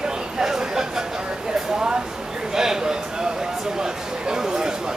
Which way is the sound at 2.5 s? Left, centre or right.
Centre.